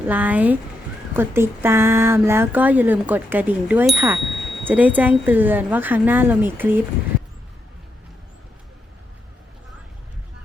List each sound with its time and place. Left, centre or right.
0.1 s speech: centre